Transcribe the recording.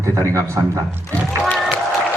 대단히 감사합니다.